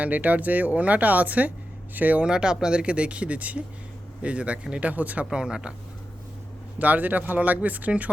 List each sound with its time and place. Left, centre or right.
0.0 s speech: right
2.2 s speech: centre; by 5.2 s right
5.2 s speech: right
6.7 s speech: right